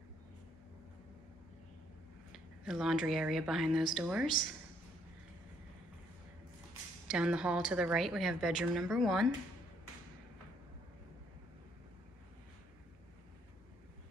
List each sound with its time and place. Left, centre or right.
2.3 s a woman's voice: centre
7.1 s a woman's voice: centre